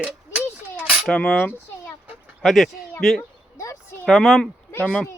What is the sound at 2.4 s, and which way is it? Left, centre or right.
Speech, centre.